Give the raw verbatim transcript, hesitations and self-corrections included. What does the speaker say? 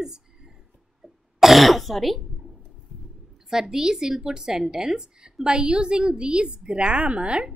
Sorry, for these input sentence, by using these grammar.